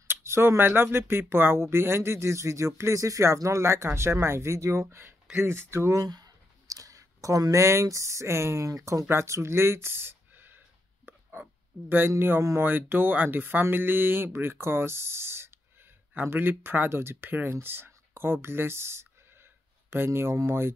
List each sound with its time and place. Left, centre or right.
0.1 s speech: right
4.8 s speech: right
5.9 s a sound: right
7.5 s speech: right
9.1 s speech: right
11.1 s a sound: right
12.2 s speech: right
20.1 s speech: right